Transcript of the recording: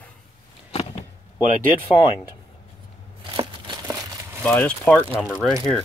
What I did find by this part number right here.